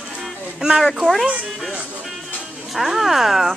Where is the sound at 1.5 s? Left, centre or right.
Centre.